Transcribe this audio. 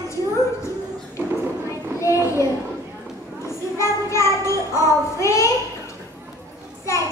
You my player. This is the Gujarati of it.